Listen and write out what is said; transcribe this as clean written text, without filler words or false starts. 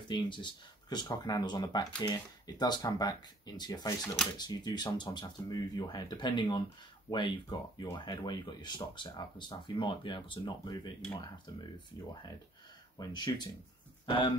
15s is because the cocking handle's on the back here, it does come back into your face a little bit, so you do sometimes have to move your head depending on where you've got your head, where you've got your stock set up and stuff. You might be able to not move it, you might have to move your head when shooting.